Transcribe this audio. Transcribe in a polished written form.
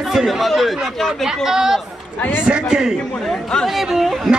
Seke. Na.